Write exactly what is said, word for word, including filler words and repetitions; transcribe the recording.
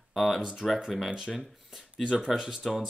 Uh, it was directly mentioned. These are precious stones.